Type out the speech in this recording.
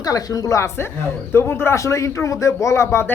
কালেকশনগুলো আছে। হ্যাঁ ভাই। তো বন্ধুরা, আসলে ইন্টার মধ্যে বলা বা।